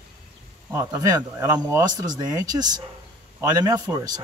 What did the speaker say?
Ó, tá vendo? Ela mostra os dentes. Olha a minha força.